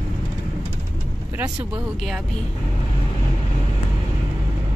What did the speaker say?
पूरा सुबह हो गया अभी।